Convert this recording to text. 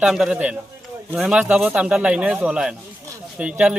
আমরা দেয় না। 9 মাস যাবত আমরা লাইনে জল আয় না। তো এইটা।